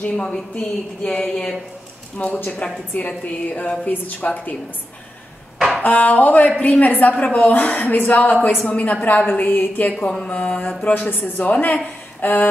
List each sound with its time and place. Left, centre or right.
0.0 s a woman's voice: left
5.8 s a woman's voice: left
9.9 s a woman's voice: centre
12.2 s a sound: left